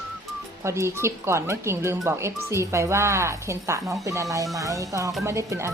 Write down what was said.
พอดีคลิปก่อนแม่กิ่งลืมบอก FC ไปว่าเคนตะน้องเป็นอะไรไหมก็น้องก็ไม่ได้เป็นอะ